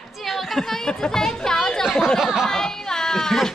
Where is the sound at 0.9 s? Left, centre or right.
Centre.